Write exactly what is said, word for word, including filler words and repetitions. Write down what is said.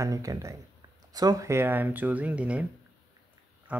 And you can type. So here I am choosing the name.